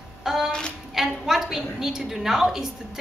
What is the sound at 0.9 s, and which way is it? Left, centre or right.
A woman's voice, centre.